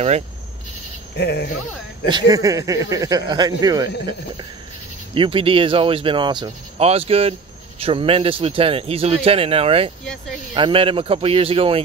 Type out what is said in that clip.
Right? Sure. I knew it. UPD has always been awesome. Osgood, tremendous lieutenant. He's a lieutenant now, right? Yes, sir, he is. I met him a couple years ago when he